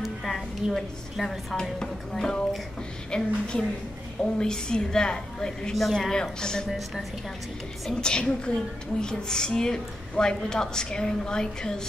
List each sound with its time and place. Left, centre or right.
0.0 s a woman's voice: centre
7.9 s a woman's voice: centre